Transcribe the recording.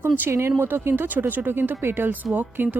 এরকম চেনের মতো কিন্তু ছোট ছোট কিন্তু পেটালস ওয়ার্ক কিন্তু।